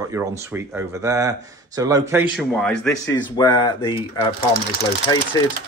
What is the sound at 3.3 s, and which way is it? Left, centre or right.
Speech, centre.